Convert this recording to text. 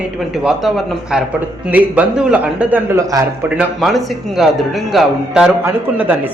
వాతావరణం ఏర్పడుతుంది. బంధువుల అండదండలు ఏర్పడిన మానసికంగా దృఢంగా ఉంటారు. అనుకున్న దాన్ని